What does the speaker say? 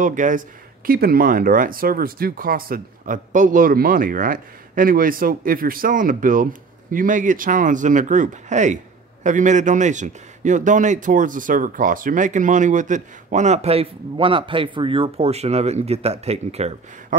Guys, keep in mind, all right, servers do cost a boatload of money, right? Anyway, so if you're selling a build, you may get challenged in the group. Hey, have you made a donation? You know, donate towards the server cost. You're making money with it. Why not pay for your portion of it and get that taken care of? All